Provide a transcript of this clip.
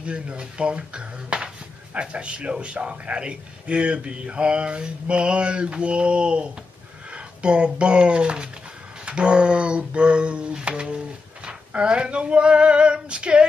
In a bunker. That's a slow song, Hattie. Here behind my wall. Boom, boom, bo, bo, bo. And the worms came.